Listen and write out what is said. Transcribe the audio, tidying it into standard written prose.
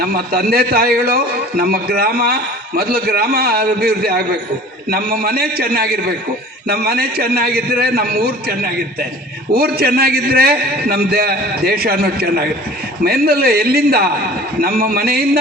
ನಮ್ಮ ತಂದೆ ತಾಯಿಗಳು, ನಮ್ಮ ಗ್ರಾಮ, ಮೊದಲು ಗ್ರಾಮ ಅಭಿವೃದ್ಧಿ ಆಗಬೇಕು. ನಮ್ಮ ಮನೆ ಚೆನ್ನಾಗಿರಬೇಕು. ನಮ್ಮ ಮನೆ ಚೆನ್ನಾಗಿದ್ದರೆ ನಮ್ಮ ಊರು ಚೆನ್ನಾಗಿರುತ್ತೆ. ಊರು ಚೆನ್ನಾಗಿದ್ದರೆ ನಮ್ಮ ದೇಶನೂ ಚೆನ್ನಾಗಿರುತ್ತೆ. ಮೊದಲು ಎಲ್ಲಿಂದ? ನಮ್ಮ ಮನೆಯಿಂದ.